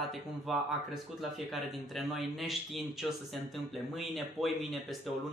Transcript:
Cumva a crescut la fiecare dintre noi, neștiind ce o să se întâmple mâine, poimâine, peste o lună.